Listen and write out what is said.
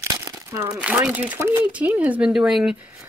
Mind you, 2018 has been doing